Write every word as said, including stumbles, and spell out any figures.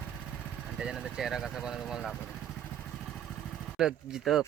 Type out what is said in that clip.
आणि त्याच्यानंतर चेहरा कसा बनवतो तुम्हाला दाखवतो. जिथं.